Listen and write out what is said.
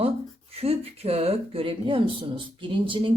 Küp kök görebiliyor musunuz? Birincinin